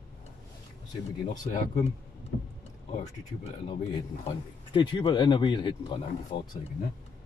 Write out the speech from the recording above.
Mal sehen, wo die noch so herkommen. Oh, steht überall NRW hinten dran. Steht überall NRW hinten dran an die Fahrzeuge, ne?